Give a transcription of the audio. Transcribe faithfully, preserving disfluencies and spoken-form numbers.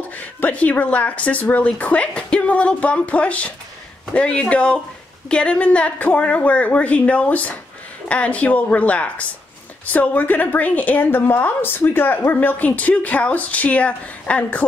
But he relaxes really quick. Give him a little bum push. There you go. Get him in that corner where, where he knows, and he will relax. So we're gonna bring in the moms. We got, we're milking two cows, Chia and Chloe.